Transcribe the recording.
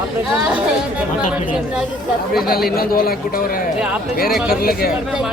ಆಪರೇಷನಲ್ಲಿ ಇನ್ನೊಂದು ಹೋಲ್ ಹಾಕ್ಬಿಟ್ಟವ್ರೆ ಬೇರೆ ಕರ್ಲಿಗೆ.